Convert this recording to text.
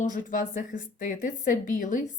Можуть вас захистити. Це білий,